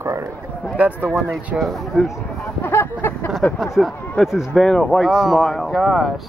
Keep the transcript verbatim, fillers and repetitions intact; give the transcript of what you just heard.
Carter. That's the one they chose. That's, his, that's his Vanna White smile. oh My gosh.